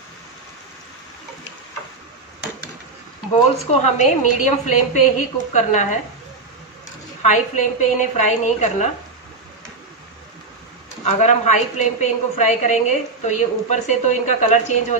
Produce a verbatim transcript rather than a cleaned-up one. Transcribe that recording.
Balls को हमें medium flame पे ही कुक करना है, हाई फ्लेम पे इन्हें फ्राई नहीं करना। अगर हम हाई फ्लेम पे इनको फ्राई करेंगे तो ये ऊपर से तो इनका कलर चेंज हो।